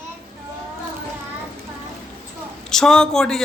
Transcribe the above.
6 કોટી.